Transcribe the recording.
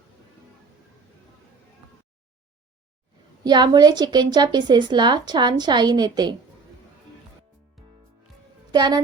यामुळे चिकनच्या पीसेसला छान शाईन येते. त्यानंतर.